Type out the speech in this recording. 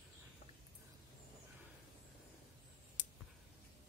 (no speech)